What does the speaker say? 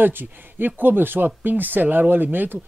E começou a pincelar o alimento.